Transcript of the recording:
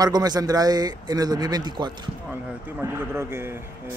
Gómez Andrade en el 2024? No, el objetivo mayor yo creo que